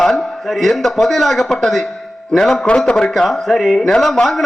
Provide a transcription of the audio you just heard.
சரி. இந்த பகுதியிலாகப்பட்டது நிலம் கொடுத்தவருக்கா? சரி. நிலம் வாங்கின.